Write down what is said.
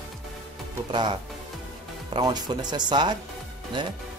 Vou para onde for necessário, né?